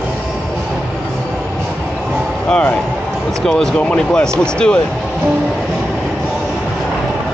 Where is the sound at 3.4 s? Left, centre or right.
Centre.